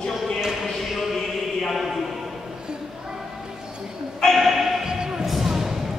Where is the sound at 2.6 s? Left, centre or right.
Right.